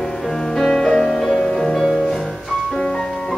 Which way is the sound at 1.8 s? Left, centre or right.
Centre.